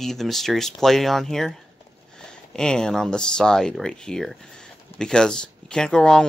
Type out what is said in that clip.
The Mysterious Playdion here, and on the side right here, because you can't go wrong